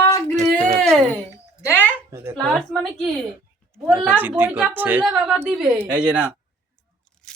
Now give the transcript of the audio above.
Grey. Flowers মানে কি বললাম? জিদ্দি করছে। বইটা পড়লে বাবা দিবে। এই যে না।